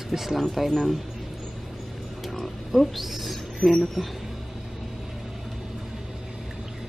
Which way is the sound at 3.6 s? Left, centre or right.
Left.